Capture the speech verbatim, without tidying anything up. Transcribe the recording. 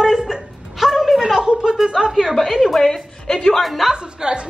What is this? I don't even know who put this up here, but anyways, if you are not subscribed to